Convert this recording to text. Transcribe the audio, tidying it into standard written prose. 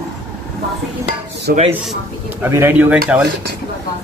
So guys अभी ready हो गए चावल।